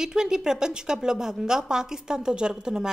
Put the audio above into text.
T20 ప్రపంచ కప్లో భాగంగా పాకిస్తాన్తో జరుగుతున్న